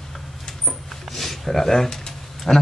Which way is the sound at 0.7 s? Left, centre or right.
Centre.